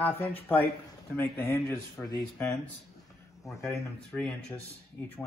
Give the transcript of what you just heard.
Half-inch pipe to make the hinges for these pens. We're cutting them 3 inches each one.